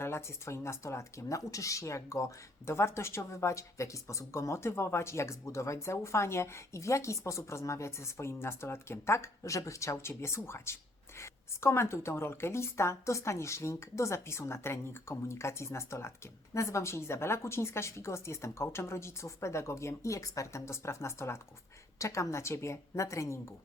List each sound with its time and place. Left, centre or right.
0.0 s speech: left